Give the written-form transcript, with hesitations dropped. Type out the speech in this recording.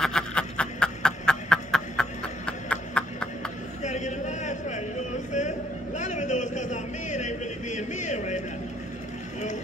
You gotta get our lives right, you know what I'm saying? A lot of it though is because our men ain't really being men right now. You know?